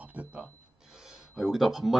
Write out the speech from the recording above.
밥 됐다. 아, 여기다 반말.